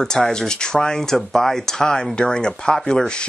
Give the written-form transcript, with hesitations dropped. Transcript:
Advertisers trying to buy time during a popular show.